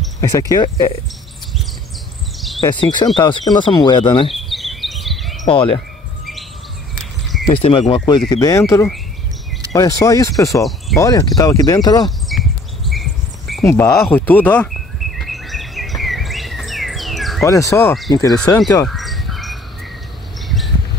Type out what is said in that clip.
Esse aqui é 5 centavos. Isso aqui é a nossa moeda, né? Olha. Vê se tem mais alguma coisa aqui dentro. Olha só isso, pessoal. Olha o que tava aqui dentro, ó. Com barro e tudo, ó. Olha só, que interessante, ó.